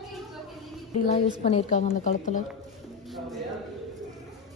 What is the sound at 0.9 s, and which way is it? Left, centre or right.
A woman's voice, left.